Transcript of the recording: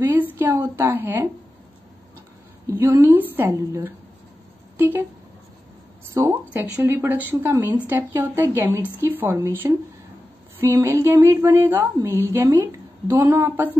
क्या होता है? यूनिसेलुलर। ठीक है, सो सेक्सुअल रिप्रोडक्शन का मेन स्टेप क्या होता है? गैमीट्स की formation. Female gamete बनेगा, मेल गैमीट, दोनों आपस